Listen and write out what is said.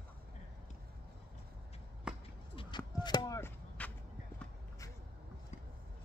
4.